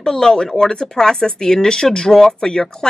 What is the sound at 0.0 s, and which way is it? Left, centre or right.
Speech, centre.